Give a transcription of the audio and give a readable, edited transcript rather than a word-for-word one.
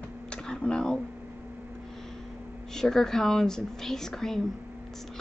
I don't know. Sugar cones and face cream. It's